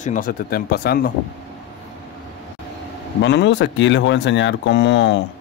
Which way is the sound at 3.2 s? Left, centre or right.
Left.